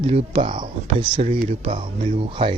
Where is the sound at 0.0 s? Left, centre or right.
Right.